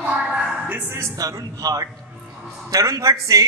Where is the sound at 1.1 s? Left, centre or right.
Right.